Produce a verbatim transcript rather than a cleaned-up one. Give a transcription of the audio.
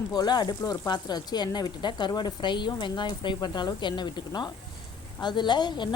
போல் அடுப்பில் ஒரு பாத்திரம் வச்சு எண்ணெய் விட்டுட்டேன். கருவாடு ஃப்ரையும் வெங்காயம் ஃப்ரை பண்ணுற அளவுக்கு எண்ணெய் விட்டுக்கணும். அதில் எண்ணெய்.